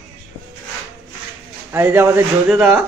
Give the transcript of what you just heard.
আর এই যে আমাদের জোজেদা।